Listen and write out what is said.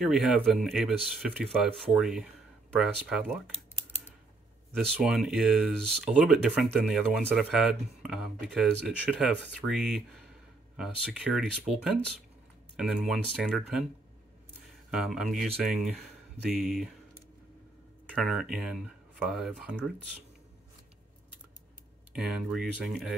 Here we have an Abus 5540 brass padlock. This one is a little bit different than the other ones that I've had because it should have three security spool pins and then one standard pin. I'm using the Turner in 500s, and we're using